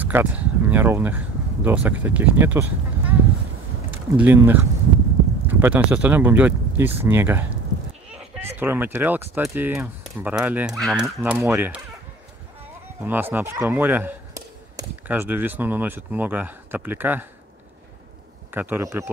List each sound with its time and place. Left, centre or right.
0.0 s speech: centre
13.0 s speech: centre
18.5 s speech: centre